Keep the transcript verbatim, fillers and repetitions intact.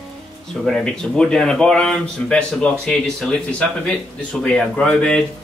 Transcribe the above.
So we've got our bits of wood down the bottom, some Besta blocks here just to lift this up a bit. This will be our grow bed.